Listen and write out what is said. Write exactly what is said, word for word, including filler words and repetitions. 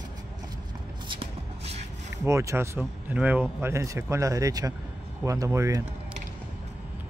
Bochazo, de nuevo Valencia con la derecha, jugando muy bien.